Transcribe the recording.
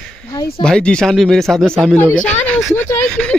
भाई जीशान भी मेरे साथ में शामिल हो गया। सोच रहा है।